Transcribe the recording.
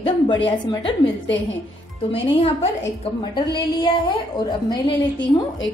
एकदम बढ़िया से मटर मिलते हैं। तो मैंने यहाँ पर 1 कप मटर ले लिया है और अब मैं ले लेती हूँ एक